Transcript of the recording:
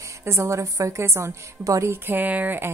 There's a lot of focus on body care.